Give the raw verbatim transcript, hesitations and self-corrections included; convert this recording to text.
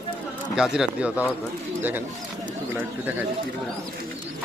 গাজিরহাট দিয়েও যাওয়া যায়। দেখেন, কচুগুলো একটু দেখাই দিচ্ছি করে।